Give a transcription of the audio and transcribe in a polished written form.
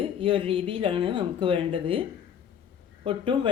ഈ ഒരു രീതിയിലാണ് നമുക്ക് വേണ്ടത്. ഒട്ടും.